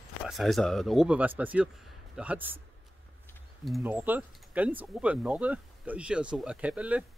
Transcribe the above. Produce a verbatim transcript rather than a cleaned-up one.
Was heißt da, da oben was passiert? Da hat es im Norden, ganz oben im Norden, da ist ja so ein Käppele.